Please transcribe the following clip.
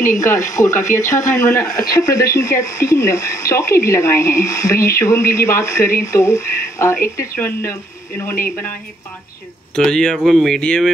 इनका स्कोर काफ़ी अच्छा था, इन्होंने अच्छा प्रदर्शन किया, 3 चौके भी लगाए हैं। वहीं शुभम गिल की बात करें तो 31 रन इन्होंने बनाए हैं, 5। तो जी आपको मीडिया में।